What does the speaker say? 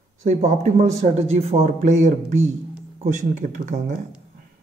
So இப்போ optimal strategy for player B question கேட்டிருக்காங்க.